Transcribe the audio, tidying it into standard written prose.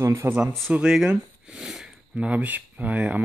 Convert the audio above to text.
Und Versand zu regeln. Und da habe ich bei